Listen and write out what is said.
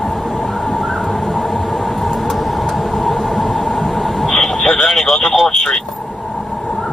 Hey, Granny, go through Court Street.